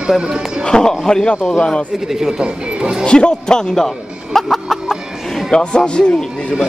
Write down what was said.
っぱい持ってる。ありがとうございます。駅で拾ったの。拾ったんだ。優しい。 20万。